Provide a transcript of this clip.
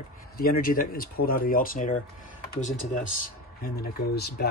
The energy that is pulled out of the alternator goes into this, and then it goes back.